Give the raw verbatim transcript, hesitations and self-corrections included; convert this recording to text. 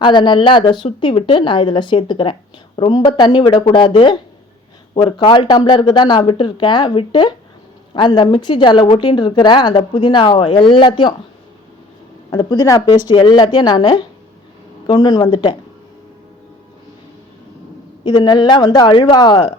அதை நல்லா அதை சுற்றி விட்டு நான் இதில் சேர்த்துக்கிறேன். ரொம்ப தண்ணி விடக்கூடாது. ஒரு கால் டம்ளருக்கு தான் நான் விட்டுருக்கேன். விட்டு அந்த மிக்சி ஜாரில் ஒட்டின்னு இருக்கிற அந்த புதினா எல்லாத்தையும், அந்த புதினா பேஸ்ட் எல்லாத்தையும் நான் கொண்டுன்னு வந்துட்டேன். இது நல்லா வந்து அல்வா.